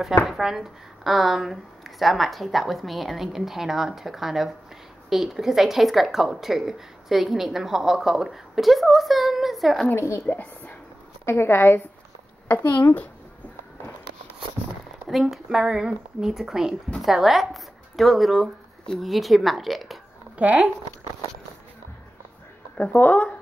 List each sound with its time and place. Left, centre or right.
0.3 s a woman's voice: centre
9.9 s a woman's voice: left
10.2 s a sound: left
11.2 s a woman's voice: left
15.0 s speech: centre
20.3 s speech: right
22.8 s speech: left